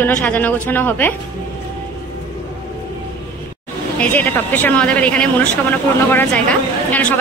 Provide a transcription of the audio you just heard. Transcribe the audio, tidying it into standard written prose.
জন্য সাজানো গোছানো হবে। এই যে এটা টপকেশ্বর মহাদেবের এখানে মনস্কামনা পূর্ণ করার জায়গা, এখানে সবাই।